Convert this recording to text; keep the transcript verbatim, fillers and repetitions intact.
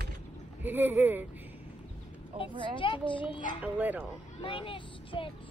Overactivated? A little. Mine is stretchy.